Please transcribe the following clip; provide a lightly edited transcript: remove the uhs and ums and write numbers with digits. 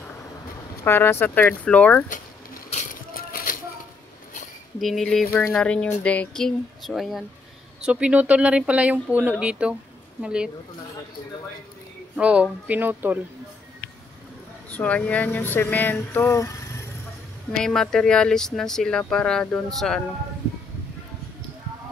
Para sa third floor. Dineliver na rin yung decking. So, ayan. So, pinutol na rin pala yung puno dito. Maliit. Oo, pinutol. So, ayan yung semento. May materialis na sila para doon sa ano.